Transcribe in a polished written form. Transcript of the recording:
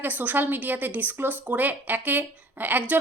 Social মিডিয়াতে disclose করে একজন।